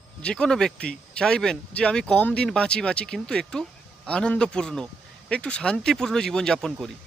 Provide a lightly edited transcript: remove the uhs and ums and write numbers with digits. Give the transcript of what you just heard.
যে কোনো ব্যক্তি চাইবেন যে আমি কম দিন বাঁচি বাঁচি, কিন্তু একটু আনন্দপূর্ণ, একটু শান্তিপূর্ণ জীবনযাপন করি।